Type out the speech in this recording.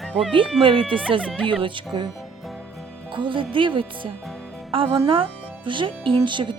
Побіг миритися з білочкою. Коли дивиться, а вона вже інших.